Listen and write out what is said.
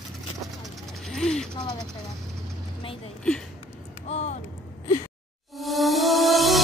No va a despegar. Mayday. Oh.